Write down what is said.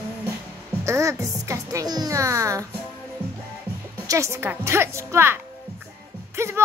Ugh, disgusting. Jessica, touch grass. Principal.